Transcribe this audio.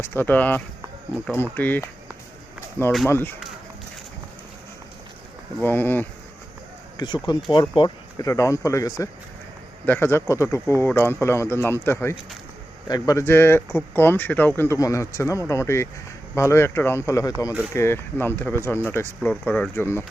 রাস্তাটা মোটামুটি নর্মাল এবং কিছুক্ষণ পর পর এটা ডাউনফলে গেছে। দেখা যাক কতটুকু ডাউনফলে আমাদের নামতে হয়। একবারে যে খুব কম সেটাও কিন্তু মনে হচ্ছে না, মোটামুটি ভালোই একটা ডাউনফলে হয়তো আমাদেরকে নামতে হবে ঝর্ণাটা এক্সপ্লোর করার জন্য।